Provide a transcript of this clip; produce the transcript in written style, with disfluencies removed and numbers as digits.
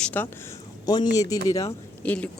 17 lira 50.